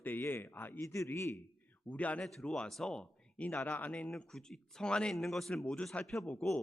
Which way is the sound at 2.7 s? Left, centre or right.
Centre.